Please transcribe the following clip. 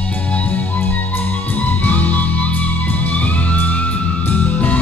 (no speech)